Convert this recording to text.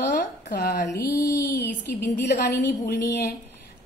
खाली। इसकी बिंदी लगानी नहीं भूलनी है।